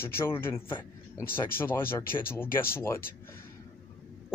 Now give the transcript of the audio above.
Children and sexualize our kids. Well, guess what?